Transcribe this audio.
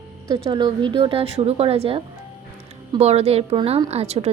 তো চলো ভিডিওটা শুরু করা যাক। বড়দের প্রণাম আর ছোট।